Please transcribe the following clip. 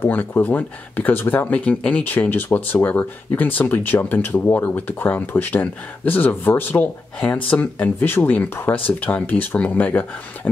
Equivalent, because without making any changes whatsoever, you can simply jump into the water with the crown pushed in. This is a versatile, handsome, and visually impressive timepiece from Omega, and